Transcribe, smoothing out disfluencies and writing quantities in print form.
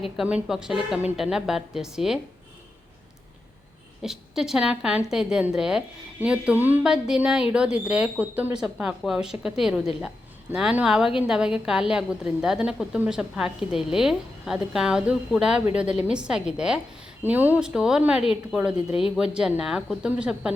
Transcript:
Comment ಬಾಕ್ಸಲ್ಲಿ ಕಮೆಂಟನ್ನು ಬರ್ತಿಸಿ. ಎಷ್ಟು ಚೆನ್ನಾಗಿ ಕಾಣ್ತಾ ಇದೆ ಅಂದರೆ, ನೀವು ತುಂಬ ದಿನ ಇಡೋದಿದ್ದರೆ ಕೊತ್ತಂಬರಿ ಸೊಪ್ಪು ಹಾಕುವ ಅವಶ್ಯಕತೆ ಇರುವುದಿಲ್ಲ. ನಾನು ಆವಾಗಿಂದ ಆವಾಗೆ ಖಾಲಿ ಆಗೋದ್ರಿಂದ ಅದನ್ನು ಕೊತ್ತಂಬರಿ ಸೊಪ್ಪು ಹಾಕಿದೆ ಇಲ್ಲಿ. ಅದಕ್ಕೆ ಅದು ಕೂಡ ವಿಡಿಯೋದಲ್ಲಿ ಮಿಸ್ ಆಗಿದೆ. ನೀವು ಸ್ಟೋರ್ ಮಾಡಿ ಇಟ್ಕೊಳ್ಳೋದಿದ್ರೆ ಈ ಗೊಜ್ಜನ್ನು ಕೊತ್ತಂಬರಿ ಸೊಪ್ಪನ್ನು.